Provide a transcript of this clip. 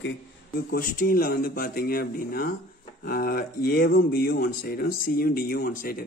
Okay, கொஸ்டினில் வந்து பார்த்தீங்க அப்படின்னா ஏவும் பியும் ஒன் சைடும் சியும் டியும் ஒன் சைடு.